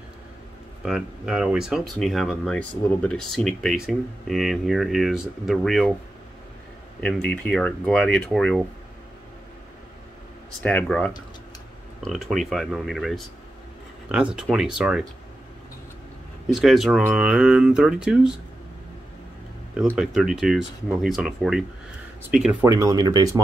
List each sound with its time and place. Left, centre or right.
0.8 s speech: centre
7.0 s speech: centre
10.6 s speech: centre
16.5 s speech: centre
20.0 s speech: centre
22.7 s speech: centre